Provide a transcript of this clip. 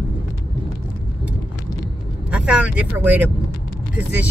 I found a different way to position.